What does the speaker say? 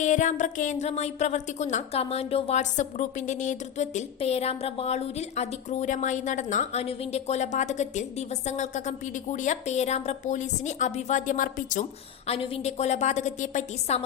പേരാമ്പ്ര കേന്ദ്രമായി പ്രവർത്തിക്കുന്ന commando WhatsApp ഗ്രൂപ്പിന്റെ നേതൃത്വത്തിൽ പേരാമ്പ്ര വാളൂരിൽ അതിക്രൂരമായി നടന്ന അനുവിന്റെ കൊലപാതകത്തിൽ ദിവസങ്ങൾക്കകം പിടികൂടിയ പേരാമ്പ്ര പോലീസിന് അഭിവാദ്യമർപ്പിച്ചും അനുവിന്റെ കൊലപാതകത്തെപ്പറ്റി